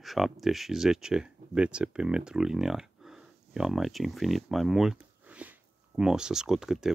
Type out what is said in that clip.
7 și 10 bețe pe metru liniar. Eu am aici infinit mai mult. Acum o să scot câteva.